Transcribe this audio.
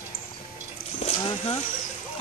Uh-huh.